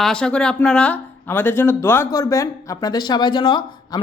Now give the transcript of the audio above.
আশা করি আপনারা আমাদের জন্য দোয়া করবেন, আপনাদের সবাই যেন আমরা।